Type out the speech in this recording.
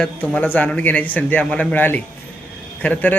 तुम्हाला जाणून घेण्याची संधी आम्हाला मिळाली. खरं तर.